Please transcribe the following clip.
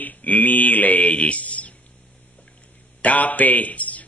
Mīlējis. Tāpēc.